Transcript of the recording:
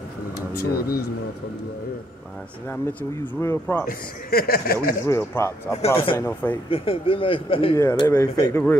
Two of these motherfuckers right here. All right, so I mentioned we use real props. Yeah, we use real props. Our props ain't no fake. Them ain't fake. Yeah, they ain't fake. The real.